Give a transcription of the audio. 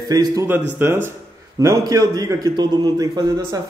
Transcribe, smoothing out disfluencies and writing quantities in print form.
Fez tudo à distância. Não que eu diga que todo mundo tem que fazer dessa